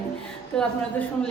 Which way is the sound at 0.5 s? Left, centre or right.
Centre.